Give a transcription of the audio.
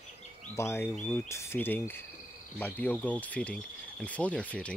By root feeding, by BioGold feeding and foliar feeding.